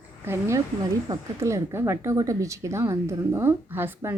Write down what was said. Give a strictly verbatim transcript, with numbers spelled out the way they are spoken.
கன்னியாகுமரி பக்கத்தில் இருக்க வட்டக்கோட்டை பீச்சுக்கு தான் வந்திருந்தோம். ஹஸ்பண்ட்.